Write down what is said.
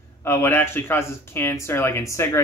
What actually causes cancer, like in cigarette